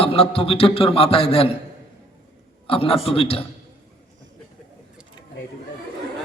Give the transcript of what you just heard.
আপনার টুপিটা একটু মাথায় দেন, আপনার টুপিটা।